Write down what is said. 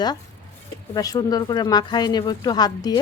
এবার সুন্দর করে মাখাই নেব একটু হাত দিয়ে।